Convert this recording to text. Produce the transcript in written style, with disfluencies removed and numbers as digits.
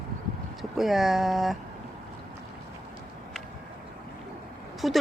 초코야. 푸들.